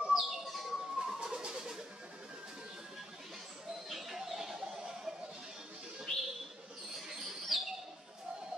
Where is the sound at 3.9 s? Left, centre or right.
Centre.